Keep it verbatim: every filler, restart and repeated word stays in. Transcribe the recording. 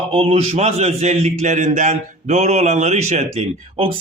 Oluşmaz özelliklerinden doğru olanları işaretleyin.